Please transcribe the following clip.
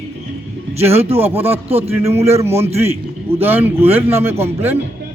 যেহেতু অপদার্থ তৃণমূলের মন্ত্রী উদয়ন গুহের নামে কমপ্লেন।